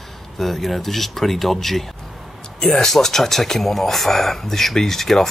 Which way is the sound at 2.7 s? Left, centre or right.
Centre.